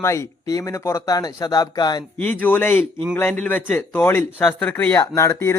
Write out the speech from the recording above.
ടീമിന് പുറത്താണ് ഷദാബ് ഖാൻ. ഈ ജൂലൈയിൽ ഇംഗ്ലണ്ടിൽ വെച്ച് തോളിൽ ശസ്ത്രക്രിയ നടത്തിയിരുന്നു.